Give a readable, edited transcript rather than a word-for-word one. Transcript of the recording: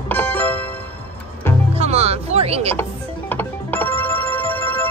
Come on, 4 ingots.